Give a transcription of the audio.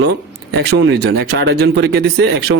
119 জন, 128 জন পরীক্ষা দিছে, 100।